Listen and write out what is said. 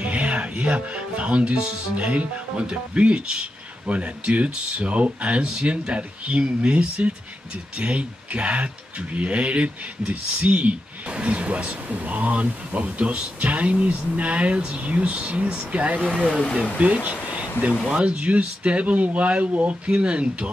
Yeah, found this snail on the beach on a dude so ancient that he missed it the day God created the sea. This was one of those tiny snails you see scattered on the beach, the ones you step on while walking and